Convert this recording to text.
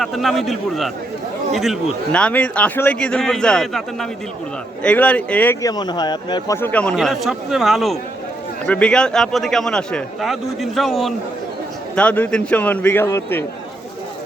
জাতের নাম ইদিলপুর জাত। ইদিলপুর। নামই আসলে কি ইদিলপুর জাত? জাতের নাম ইদিলপুর জাত। এগুলার এ কেমন হয় আপনার ফসল কেমন হয়? এটা সবচেয়ে ভালো। আপনার বিঘা প্রতি কেমন আসে? তা 200-300 মন। তাও 200-300 মন বিঘা প্রতি।